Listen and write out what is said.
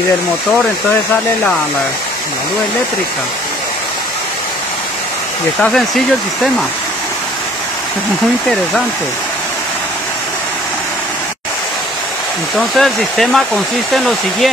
Del motor entonces sale la luz eléctrica. Y está sencillo el sistema. Es muy interesante. Entonces el sistema consiste en lo siguiente.